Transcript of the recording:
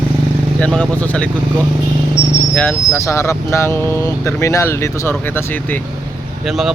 Yan mga boss, sa likod ko. Yan, nasa harap ng terminal dito sa Oroquieta City. Yan mga